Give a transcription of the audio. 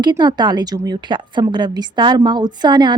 સંગીતના તાલે ઝૂમી ઉઠ્યા. સમગ્ર વિસ્તારમાં ઉત્સાહ અને